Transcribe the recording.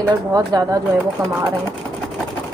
बहुत ज़्यादा जो है वो कमा रहे हैं।